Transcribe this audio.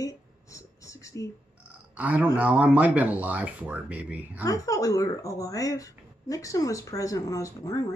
60. I don't know. I might have been alive for it, maybe. I thought we were alive. Nixon was president when I was born, right?